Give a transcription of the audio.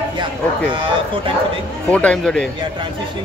Yeah. Okay. 4 times a day. 4 times a day. We are transitioning.